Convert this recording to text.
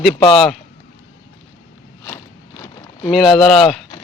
दीपा, मीना जरा.